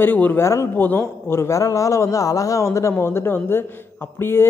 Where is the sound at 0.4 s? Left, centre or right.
Left.